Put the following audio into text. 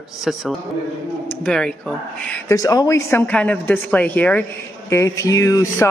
Sicily. Very cool. There's always some kind of display here. If you saw